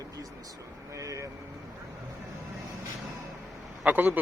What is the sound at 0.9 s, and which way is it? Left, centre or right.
Vehicle, right.